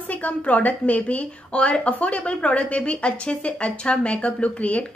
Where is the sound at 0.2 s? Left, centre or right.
Left.